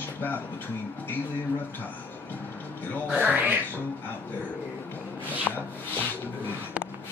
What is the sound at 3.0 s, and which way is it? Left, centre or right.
Speech, right.